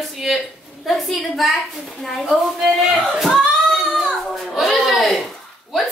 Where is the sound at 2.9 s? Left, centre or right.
Centre.